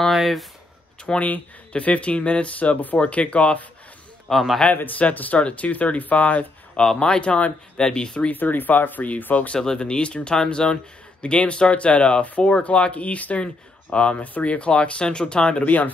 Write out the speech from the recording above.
5, 20 to 15 minutes before kickoff. I have it set to start at 2:35 my time. That'd be 3:35 for you folks that live in the Eastern time zone. The game starts at 4 o'clock Eastern, 3 o'clock Central Time. It'll be on